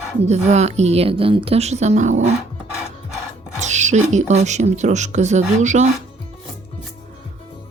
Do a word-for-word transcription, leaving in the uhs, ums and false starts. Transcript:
dwa i jeden też za mało. trzy i osiem troszkę za dużo.